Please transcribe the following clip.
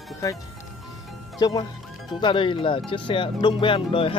Quý khách. Trước mắt chúng ta đây là chiếc xe Dongfeng đời.